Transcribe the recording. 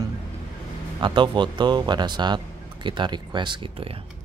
Atau foto pada saat kita request gitu ya.